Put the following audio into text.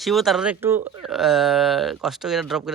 শিব তার একটু কষ্ট করে ড্রপ করে।